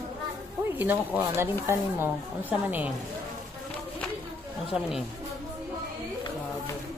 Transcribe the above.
Uy, Ginoo ko, nalimtan nimo. Unsa man eh? Unsa man eh?